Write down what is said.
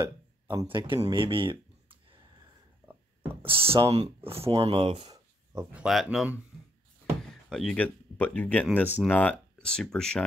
I'm thinking maybe some form of platinum. But you're getting this not super shiny.